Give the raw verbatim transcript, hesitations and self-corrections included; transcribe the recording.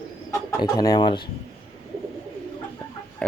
এখানে আমার।